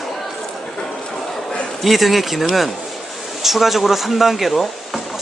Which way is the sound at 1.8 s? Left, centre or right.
Centre.